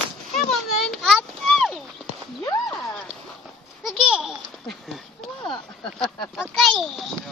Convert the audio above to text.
Come on then. Yeah. Okay. What? Okay.